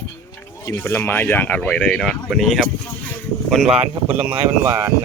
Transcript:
กินผลไม้อย่างอร่อยเลยเนาะวันนี้ครับ หวานๆครับผลไม้หวานๆ